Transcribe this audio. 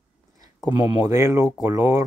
Como modelo, color.